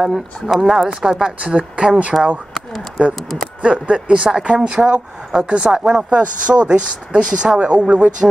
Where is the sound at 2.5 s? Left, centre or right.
Centre.